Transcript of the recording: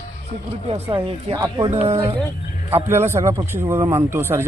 Security असं आहे की आपण आपल्याला सगळा पक्ष मानतो. सर्जा.